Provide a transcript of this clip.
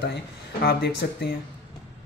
बताएं। आप देख सकते हैं।